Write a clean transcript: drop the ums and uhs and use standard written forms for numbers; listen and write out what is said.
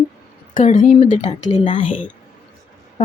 कढईमध्ये टाकलेला आहे.